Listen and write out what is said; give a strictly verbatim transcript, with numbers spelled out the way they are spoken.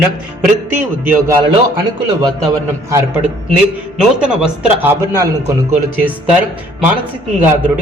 వృత్తి ఉద్యోగాలలో అనుకూల వాతావరణం ఏర్పడుతుంది. నూతన వస్త్ర ఆభరణాలను కొనుగోలు చేస్తారు. మానసికంగా దృఢ.